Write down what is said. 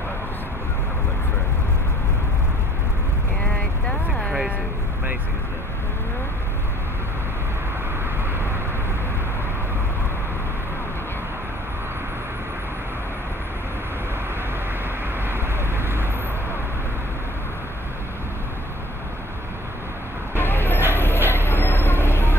Just have a look through. Yeah, it does. It's crazy, amazing, isn't it? Mm-hmm.